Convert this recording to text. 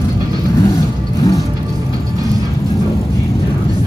(no speech)